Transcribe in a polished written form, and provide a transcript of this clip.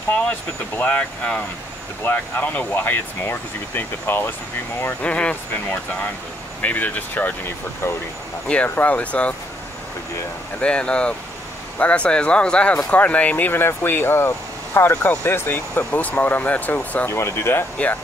Polished, but the black, I don't know why it's more, because you would think the polish would be more, because you have to spend more time, but maybe they're just charging you for coating. I'm not sure. Yeah, probably so. But yeah. And then, like I say, as long as I have the car name, even if we powder coat this, then you can put boost mode on there too. So you want to do that? Yeah.